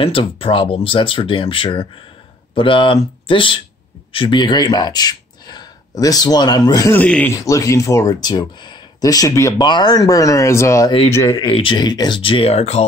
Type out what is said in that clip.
Of problems, that's for damn sure. But this should be a great match. This one I'm really looking forward to. This should be a barn burner, as as JR calls.